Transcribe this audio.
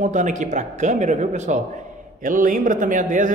Apontando aqui para a câmera, viu, pessoal? Ela lembra também a 10.